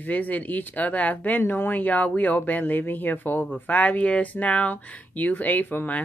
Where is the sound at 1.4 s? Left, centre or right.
Left.